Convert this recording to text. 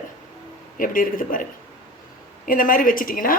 எப்படி இருக்குது பாருங்கள். இந்த மாதிரி வச்சிட்டிங்கன்னா.